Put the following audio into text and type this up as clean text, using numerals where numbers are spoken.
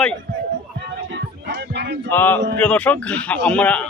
প্রিয় দর্শক, আমরা।